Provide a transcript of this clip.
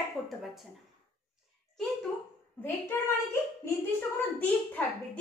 করতে পারছে না। কিন্তু ভেক্টর মানে কি? নির্দিষ্ট কোনো দিক থাকবে।